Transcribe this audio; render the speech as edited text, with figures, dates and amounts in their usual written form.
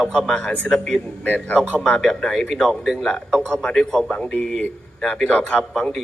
เข้ามาหาศิลปิน แม่นครับ ต้องเข้ามาแบบไหนพี่น้องหนึ่งละต้องเข้ามาด้วยความหวังดีนะพี่น้องครับหวังดี